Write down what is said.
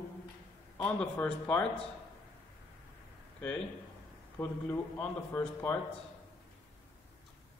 On the first part. Okay, put glue on the first part.